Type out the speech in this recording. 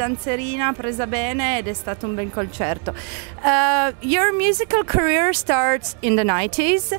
Danzerina presa bene ed è stato un bel concerto. Your musical career starts in the 90s.